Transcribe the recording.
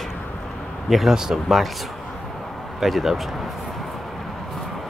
Niech rosną w marcu. Będzie dobrze.